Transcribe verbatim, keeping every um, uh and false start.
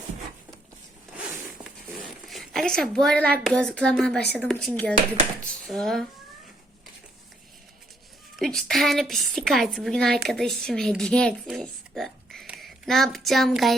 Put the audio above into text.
Arkadaşlar, bu aralar gözlük kullanmaya başladığım için gözlük kutusu. Üç tane pişti kartı bugün arkadaşım hediye etmişti. Ne yapacağım gayet.